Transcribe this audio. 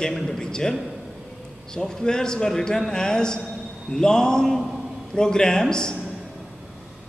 Came into picture. Softwares were written as long programs.